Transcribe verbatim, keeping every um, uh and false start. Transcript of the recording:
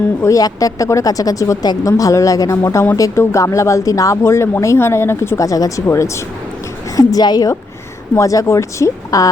ওই একটা একটা করে কাছাকাছি করতে একদম ভালো লাগে না। মোটামুটি একটু গামলা বালতি না ভরলে মনেই হয় না যেন কিছু কাছাকাছি করেছি। যাই হোক, মজা করছি। আর।